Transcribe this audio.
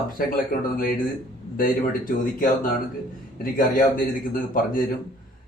സംശയങ്ങളൊക്കെ ഉണ്ട്, നിങ്ങൾ എഴുതി ധൈര്യമായിട്ട് ചോദിക്കാവുന്നതാണ്. എനിക്കറിയാവുന്ന രീതിക്ക് നിങ്ങൾക്ക് പറഞ്ഞു തരും.